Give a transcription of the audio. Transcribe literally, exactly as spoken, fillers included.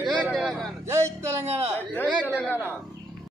Jai Telangana. Jai Telangana.